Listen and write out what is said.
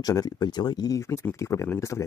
Джанет полетела, и, в принципе, никаких проблем она не доставляет.